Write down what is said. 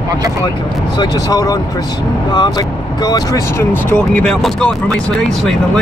Okay, so just hold on, Christian. So guys, Christian's talking about what's got from AC/DC, the